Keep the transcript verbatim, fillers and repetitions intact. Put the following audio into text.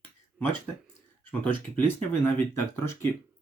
Бачите? Шматочки плісняви навіть так трошки.